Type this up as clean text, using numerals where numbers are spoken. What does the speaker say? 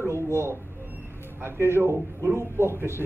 Hubo aquellos grupos que se